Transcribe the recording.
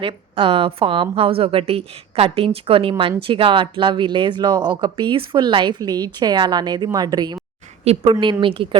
Farm house ఒకటి కట్టించుకొని మంచిగా అట్లా విలేజ్లో ఒక peaceful life lead చేయాలనేది మా డ్రీమ్. ఇప్పుడు నేను మీకు ఇక్కడ.